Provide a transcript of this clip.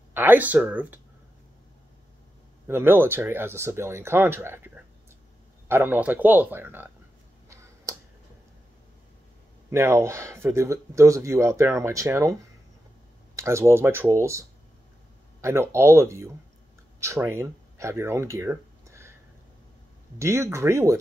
I served in the military as a civilian contractor. I don't know if I qualify or not. Now, for those of you out there on my channel, as well as my trolls, I know all of you train, have your own gear. Do you agree with